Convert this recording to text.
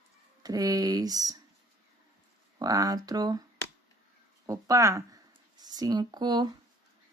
3, 4, opa, 5.